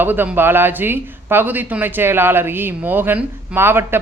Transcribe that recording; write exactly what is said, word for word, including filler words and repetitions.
கௌதம் பாலாஜி, பகுதி துணைச் செயலாளர் இ மோகன், மாவட்ட.